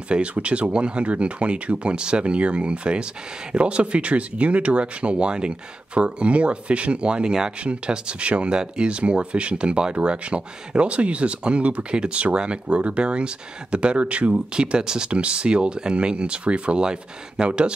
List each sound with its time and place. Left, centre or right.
0.1 s speech: right
14.5 s speech: right